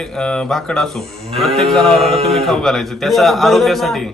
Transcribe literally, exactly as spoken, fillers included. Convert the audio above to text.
अं, भाकड असो, प्रत्येक जनावराला तुम्ही खाऊ घालायचं त्याच्या आता बैलांना- आरोग्यासाठी.